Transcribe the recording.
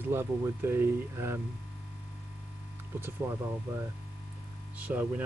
Level with the butterfly valve there. So we now